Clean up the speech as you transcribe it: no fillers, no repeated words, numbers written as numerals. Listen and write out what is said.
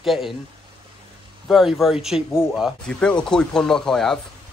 Getting very, very cheap water. If you built a koi pond like I have,